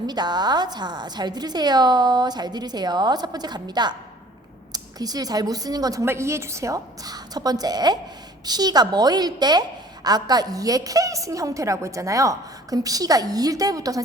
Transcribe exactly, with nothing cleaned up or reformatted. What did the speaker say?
갑니다. 자, 잘 들으세요. 잘 들으세요. 첫 번째 갑니다. 글씨를 잘 못 쓰는 건 정말 이해해 주세요. 자, 첫 번째. P가 뭐일 때? 아까 이의 K승 형태라고 했잖아요. 그럼 P가 이일 때부터.